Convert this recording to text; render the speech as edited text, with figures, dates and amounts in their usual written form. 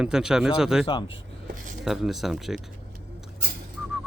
Ten czarny, co ty? Samczyk. Czarny samczyk.